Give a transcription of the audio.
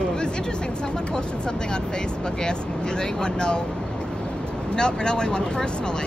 It was interesting. Someone posted something on Facebook asking, did anyone know anyone personally?